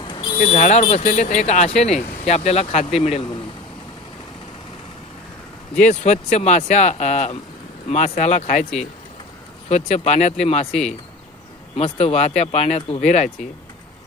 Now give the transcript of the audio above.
ते झाडावर बसलेले आहेत एक आशेने की आपल्याला खाद्य मिळेल म्हणून. जे स्वच्छ माशाला खायचे, स्वच्छ पाण्यातले मासे मस्त वाहत्या पाण्यात उभे राहायचे.